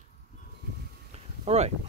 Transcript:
All right.